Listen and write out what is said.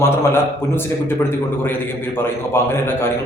മാത്രമല്ല പൊന്നൂസിനെ കുറ്റപ്പെടുത്തിക്കൊണ്ട് കുറേയധികം പേര് പറയുന്നു. അപ്പൊ അങ്ങനെയല്ല കാര്യങ്ങൾ.